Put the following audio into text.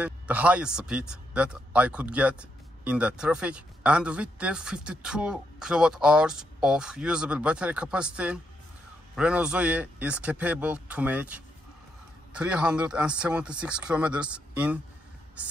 The highest speed that I could get in the traffic. And with the 52 kilowatt hours of usable battery capacity, Renault Zoe is capable to make 376 kilometers in